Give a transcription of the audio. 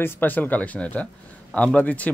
Special collection এটা আমরা দিচ্ছি।